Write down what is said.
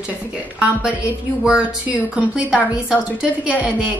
Certificate. But if you were to complete that resale certificate and they